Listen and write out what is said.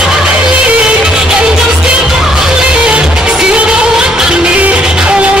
And I'm still falling, still the one I need. I